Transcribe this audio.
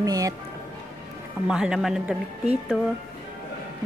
Damit. Ang mahal naman ng damit dito.